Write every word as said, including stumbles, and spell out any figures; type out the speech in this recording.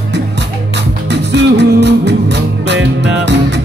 Suhu.